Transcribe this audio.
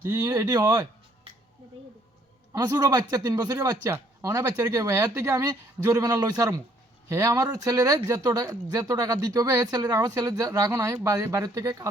কি এটি হয়? আমার ছোটো বাচ্চা, 3 বছরের বাচ্চা, অনেক বাচ্চার কে হ্যাঁ থেকে আমি জরিমানা লই ছাড়মু। হ্যাঁ, আমার ছেলেরে যত টাকা দিতে হবে, হে ছেলেরা আমার ছেলে রাখো নাই বাড়ির থেকে।